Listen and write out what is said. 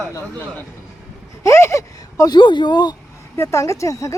ஏ ஐயோ ஐயோ, என் தங்கச்சி. தங்க.